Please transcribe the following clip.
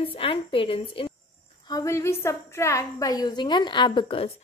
And parents. How will we subtract by using an abacus?